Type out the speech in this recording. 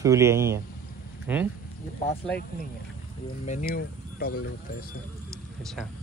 Fuel यही है। ये पास लाइट नहीं है, ये मेन्यू टॉगल होता है इसमें। अच्छा।